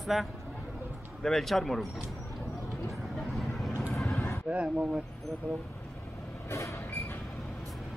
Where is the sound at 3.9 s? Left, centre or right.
Centre.